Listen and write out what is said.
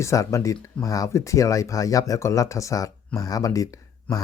ศาสตร์บัณฑิต มหาวิทยาลัยพายัพแล้วก็รัฐศาสตร์มหาบัณฑิต มห